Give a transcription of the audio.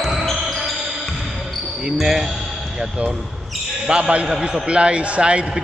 Είναι για τον Μπάμπαλη, θα βγει στο πλάι, side.